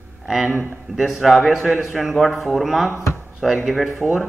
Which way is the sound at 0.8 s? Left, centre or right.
Centre.